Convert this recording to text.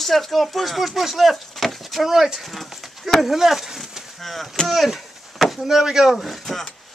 Steps, go on, push, push, push, left and right. Good, and left. Good. And there we go.